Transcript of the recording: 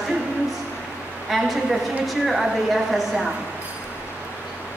Students and to the future of the FSM.